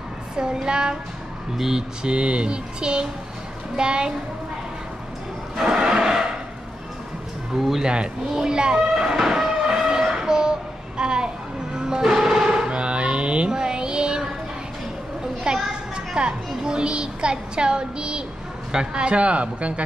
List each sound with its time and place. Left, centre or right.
0.4 s music: right
5.6 s a sound: centre
7.5 s speech: centre
7.8 s a child's voice: right
9.6 s music: centre
10.1 s a sound: centre
11.0 s music: right
15.5 s children playing: right
16.2 s a woman's voice: right
18.7 s music: right